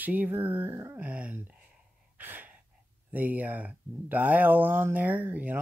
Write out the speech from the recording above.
Receiver and the dial on there,